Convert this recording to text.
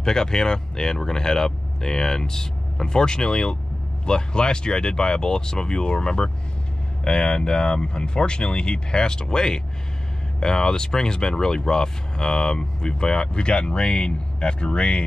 Pick up Hannah, and we're gonna head up. And unfortunately, last year I did buy a bull, some of you will remember, and unfortunately he passed away. The spring has been really rough. We've gotten rain after rain.